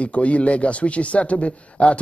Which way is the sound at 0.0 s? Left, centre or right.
Left.